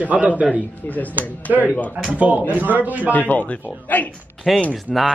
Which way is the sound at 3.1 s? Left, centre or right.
Left.